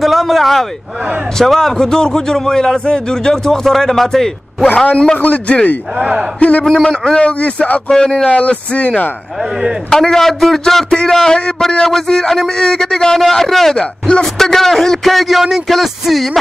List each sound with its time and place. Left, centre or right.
0.0 s a sound: centre
1.4 s a man's voice: centre
5.2 s a man's voice: left
5.9 s a man's voice: centre
6.6 s a man's voice: centre
7.2 s a man's voice: left
7.9 s a man's voice: centre; by 9.1 s left
9.8 s a man's voice: centre
13.7 s a man's voice: centre
14.2 s a man's voice: centre